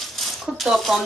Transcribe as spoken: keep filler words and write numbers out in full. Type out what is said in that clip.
খুব তো কম।